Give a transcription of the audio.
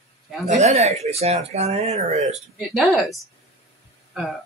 Now that actually sounds kind of interesting. It does.